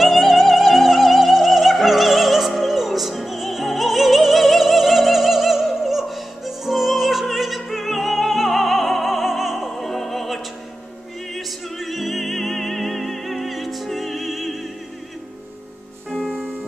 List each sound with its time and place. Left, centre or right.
0.0 s music: centre
9.7 s music: centre
16.1 s music: centre